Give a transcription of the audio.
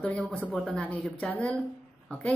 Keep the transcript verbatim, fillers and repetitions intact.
Patuloy niyo po suporta na aking YouTube channel. Okay?